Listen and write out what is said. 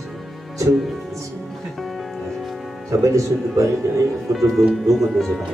छु। सबैले सुन्नु पऱ्यो नि है, मुटु ढुङ ढुङ हुँदैछ भाइ।